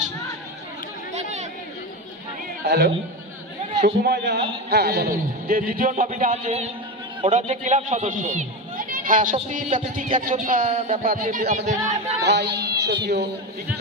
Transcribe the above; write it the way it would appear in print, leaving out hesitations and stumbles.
Hello Sukumar দা, হ্যাঁ বলো। যে দ্বিতীয় টপিকটা আছে ওটা হচ্ছে ক্লাব সদস্য। হ্যাঁ সত্যি প্যাথেটিক একজন ব্যাপার যে আমাদের ভাই স্বর্গীয়।